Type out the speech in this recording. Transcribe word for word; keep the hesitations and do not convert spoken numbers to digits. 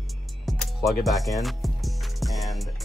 Plug it back in, and